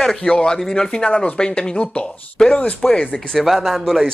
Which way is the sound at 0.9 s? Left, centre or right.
Left.